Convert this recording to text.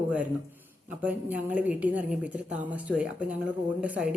പോകുമായിരുന്നു. അപ്പം ഞങ്ങൾ വീട്ടിൽ നിന്ന് ഇറങ്ങിയപ്പോൾ ഇച്ചിരി താമസിച്ചു പോയി. അപ്പം ഞങ്ങൾ റോഡിന്റെ സൈഡിൽ.